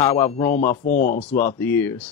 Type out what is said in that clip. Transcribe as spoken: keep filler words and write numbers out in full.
How I've grown my forearms throughout the years.